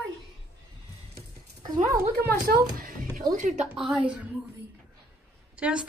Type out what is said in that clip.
Because when I look at myself, it looks like the eyes are moving. James.